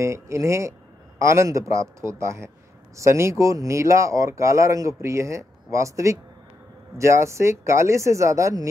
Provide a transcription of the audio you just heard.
इन्हें आनंद प्राप्त होता है। शनि को नीला और काला रंग प्रिय है। वास्तविक से काले से ज़्यादा।